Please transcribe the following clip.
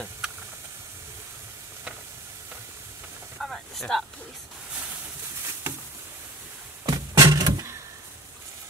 Alright, stop, please.